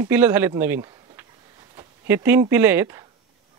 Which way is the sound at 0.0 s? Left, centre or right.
Centre.